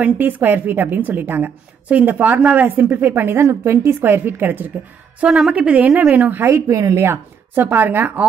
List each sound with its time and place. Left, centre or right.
0.0 s a woman's voice: right
5.5 s speech: right
6.4 s a woman's voice: right
7.0 s a woman's voice: right